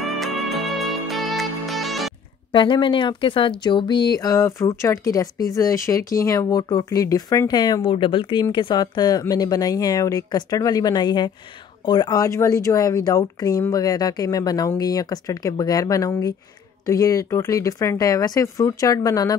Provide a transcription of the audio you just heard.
पहले मैंने आपके साथ जो भी फ्रूट चाट की रेसिपीज़ शेयर की हैं वो टोटली डिफरेंट हैं। वो डबल क्रीम के साथ मैंने बनाई हैं और एक कस्टर्ड वाली बनाई है, और आज वाली जो है विदाउट क्रीम वगैरह के मैं बनाऊंगी या कस्टर्ड के बगैर बनाऊंगी, तो ये टोटली डिफरेंट है। वैसे फ्रूट चाट बनाना